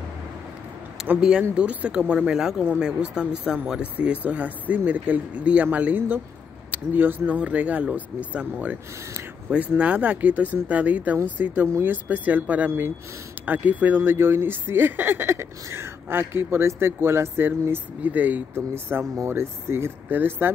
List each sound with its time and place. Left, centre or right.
1.0 s a sound: centre
1.5 s speech: centre
9.8 s speech: centre